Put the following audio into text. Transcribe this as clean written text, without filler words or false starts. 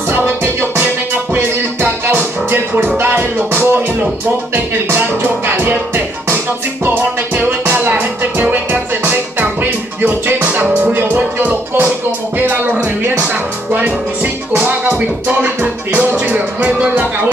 Sabes que ellos vienen a pedir cacao y el portaje los coge y los monta en el gancho caliente. Y no sin cojones que venga la gente, que venga 70.000 y 80. Julio Voltio los coge y como quiera los revienta. 45 haga pistola y 38 y les meto en la cabeza.